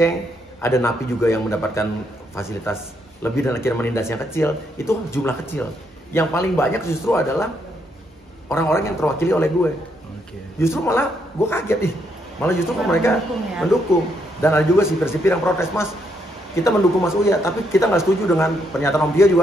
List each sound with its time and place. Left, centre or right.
0.6 s speech: centre
8.5 s speech: centre
14.4 s speech: centre